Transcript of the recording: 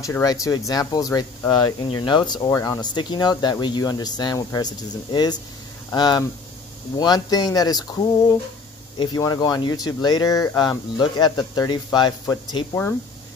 You to write two examples right in your notes or on a sticky note. That way you understand what parasitism is. One thing that is cool, if you want to go on YouTube later, look at the 35-foot tapeworm.